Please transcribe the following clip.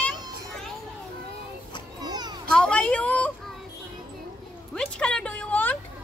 How are you? Which color do you want?